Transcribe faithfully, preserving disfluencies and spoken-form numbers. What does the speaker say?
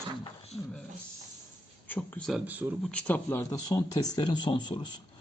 Evet. Çok güzel bir soru. Bu kitaplarda son testlerin son sorusu.